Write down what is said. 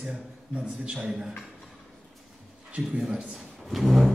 Nadzwyczajna. Dziękuję bardzo.